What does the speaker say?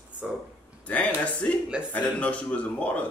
So Dang, let's see. Let's see. I didn't know she was a model.